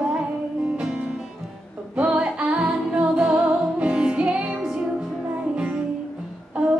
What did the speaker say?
But boy, I know those games you play. Oh.